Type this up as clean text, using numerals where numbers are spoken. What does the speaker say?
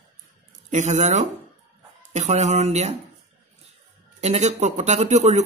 1000ক 100ৰে হৰণ দিয়া। এনেকৈ কটাকটিও।